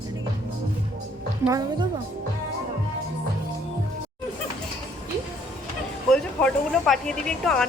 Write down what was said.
বলছে ফটোগুলো পাঠিয়ে দিবি একটু।